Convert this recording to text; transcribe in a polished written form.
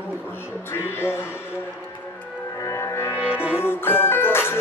Ou.